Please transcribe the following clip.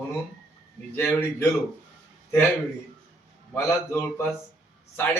म्हणून मी ज्यावेळी गेलो त्यावेळी मला जवळपास साडे.